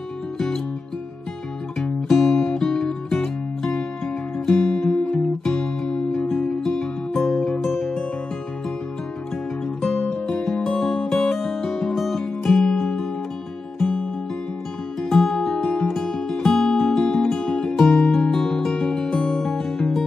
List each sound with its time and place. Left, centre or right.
1.8 s music: centre
4.5 s guitar: centre
6.6 s music: centre
9.8 s music: centre
15.6 s music: centre